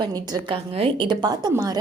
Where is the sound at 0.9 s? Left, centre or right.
Right.